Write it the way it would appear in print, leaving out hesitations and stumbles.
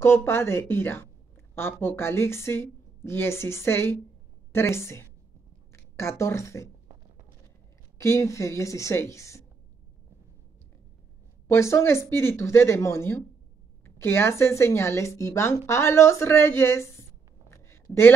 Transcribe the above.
Copa de ira. Apocalipsis 16, 13, 14, 15, 16. Pues son espíritus de demonio que hacen señales y van a los reyes de